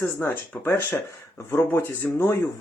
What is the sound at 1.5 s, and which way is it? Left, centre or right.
Speech, left.